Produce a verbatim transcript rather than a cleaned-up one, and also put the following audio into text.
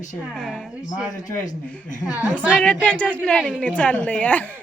माझ्या चॉईस नाही. सगळं त्यांच्याच प्लॅनिंगने चाललंय या.